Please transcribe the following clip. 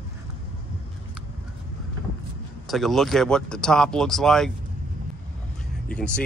Take a look at what the top looks like. You can see